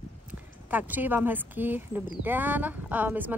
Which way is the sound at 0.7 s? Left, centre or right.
Centre.